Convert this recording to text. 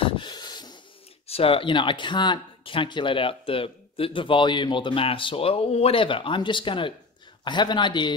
So, you know, I can't calculate out the volume or the mass or whatever. I'm just going to, I have an idea.